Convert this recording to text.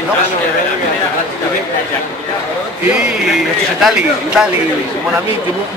Y esto es Italy, Italy, mon ami,